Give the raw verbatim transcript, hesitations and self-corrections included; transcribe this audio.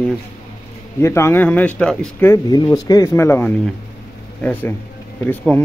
ये टांगें हमें इसके व्हील उसके इसमें लगानी है ऐसे। फिर इसको हम।